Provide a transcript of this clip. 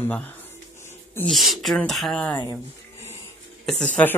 Eastern Time. It's a special.